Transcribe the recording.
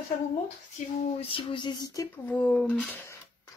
Ça vous montre si vous hésitez pour vos.